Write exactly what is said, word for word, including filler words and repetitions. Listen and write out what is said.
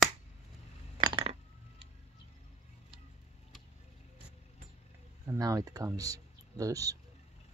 And now it comes loose.